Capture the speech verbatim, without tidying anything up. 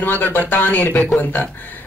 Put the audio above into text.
ಸಿನಿಮಾಗಳು ಬರ್ತಾನೆ ಇರ್ಬೇಕು ಅಂತ.